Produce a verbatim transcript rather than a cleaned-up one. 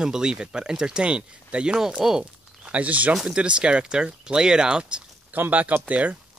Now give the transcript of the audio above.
Believe it, but entertain that, you know, oh, I just jump into this character, play it out, come back up there.